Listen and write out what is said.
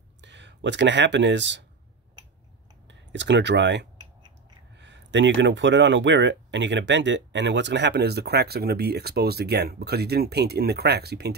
What's going to happen is it's going to dry. Then you're going to put it on and wear it, and you're going to bend it, and then what's going to happen is the cracks are going to be exposed again because you didn't paint in the cracks, you painted.